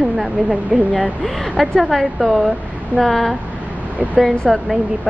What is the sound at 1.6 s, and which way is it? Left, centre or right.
A woman's voice, centre.